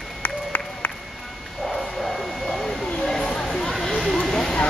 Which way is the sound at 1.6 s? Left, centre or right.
Centre.